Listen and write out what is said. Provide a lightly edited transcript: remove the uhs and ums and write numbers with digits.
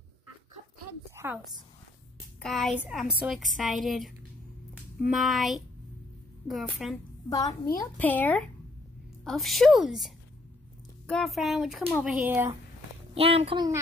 At Cuphead's house. Guys, I'm so excited. My girlfriend bought me a pair of shoes. Girlfriend, would you come over here? Yeah, I'm coming now.